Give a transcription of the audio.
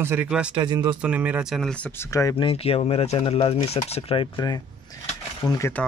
से रिक्वेस्ट है, जिन दोस्तों ने मेरा चैनल सब्सक्राइब नहीं किया वो मेरा चैनल लाजमी सब्सक्राइब करें। उनके।